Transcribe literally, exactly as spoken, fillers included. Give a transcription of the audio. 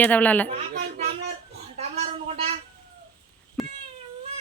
அவளால். டம்ளர் ஒன்று கொண்டா.